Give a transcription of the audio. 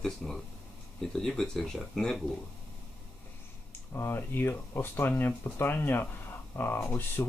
Тиснули. І тоді би цих жертв не було. І останнє питання. Ось.